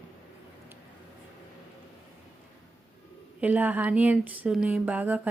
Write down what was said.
ఇలా ఆనియన్స్ని బాగా.